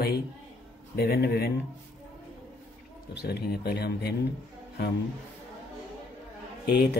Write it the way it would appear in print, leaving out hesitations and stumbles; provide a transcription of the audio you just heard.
वही विभिन्न विभिन्न, सबसे लिखेंगे पहले हम भिन्न, हम ए।